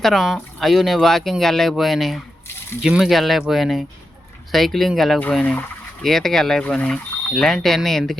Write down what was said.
అయ్యో నేను వాకింగ్ వెళ్ళలేకపోయానే, జిమ్కి వెళ్ళలేకపోయానే, సైక్లింగ్కి వెళ్ళకపోయానే, ఈతకి వెళ్ళలేకపోయానే, ఇలాంటివన్నీ ఎందుకు?